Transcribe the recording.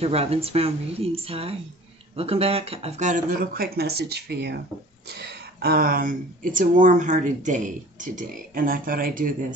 To Robin's Realm Readings. Hi. Welcome back. I've got a little quick message for you. It's a warm-hearted day today, and I thought I'd do this.